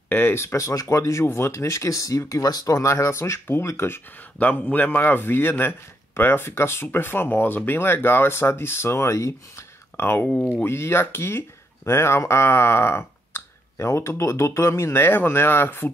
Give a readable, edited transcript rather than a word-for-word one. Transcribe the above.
Esse personagem coadjuvante inesquecível que vai se tornar relações públicas da Mulher Maravilha, né? Para ficar super famosa. Bem legal essa adição aí ao... E aqui, né, a outra doutora Minerva, né, a